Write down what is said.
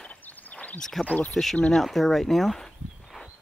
There's a couple of fishermen out there right now.